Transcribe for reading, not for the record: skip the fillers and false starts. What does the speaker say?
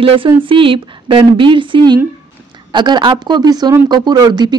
Relationship Ranveer Singh. अगर आपको भी सोनम कपूर और दीपिका।